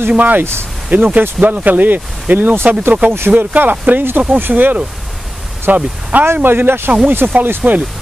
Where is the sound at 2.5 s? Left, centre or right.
Right.